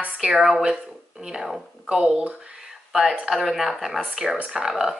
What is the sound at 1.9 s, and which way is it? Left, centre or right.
Speech, centre.